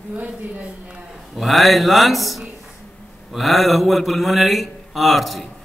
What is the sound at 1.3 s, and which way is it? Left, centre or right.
A man's voice, centre.